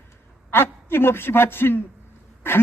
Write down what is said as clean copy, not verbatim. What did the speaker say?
아낌없이 바친.